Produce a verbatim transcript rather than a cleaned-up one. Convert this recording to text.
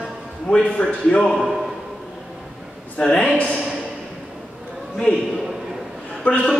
And wait for it to be over. Is that angst? Maybe. But as the